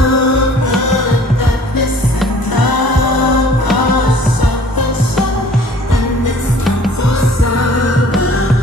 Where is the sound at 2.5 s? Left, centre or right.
Left.